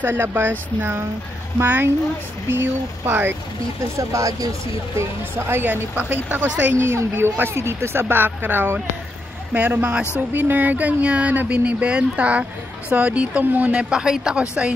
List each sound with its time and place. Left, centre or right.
0.0 s speech: right
3.9 s speech: right
5.3 s speech: right
6.9 s speech: right; by 14.7 s centre